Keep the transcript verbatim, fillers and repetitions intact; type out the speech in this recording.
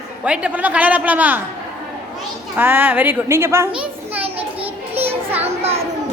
White அப்பளமா, colour அப்பளமா? ஆ, very good. நீங்கப்பா? Miss, நான் இன்னைக்கு இட்லியும் சாம்பாரும்.